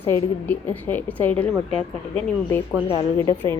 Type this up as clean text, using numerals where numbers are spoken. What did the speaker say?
ಸೈಡಲ್ಲಿ ಮೊಟ್ಟೆ ಹಾಕ್ಕೊಂಡಿದ್ದೆ. ನೀವು ಬೇಕು ಅಂದರೆ ಆಲೂಗಡ್ಡೆ ಫ್ರೈ.